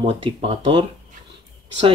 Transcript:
Motivator. Saya.